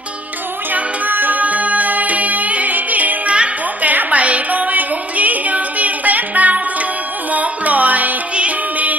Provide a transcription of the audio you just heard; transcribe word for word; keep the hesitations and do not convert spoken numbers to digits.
Phu nhân ơi, tiếng hát của kẻ bầy tôi cũng ví như tiếng thét đau thương của một loài chim.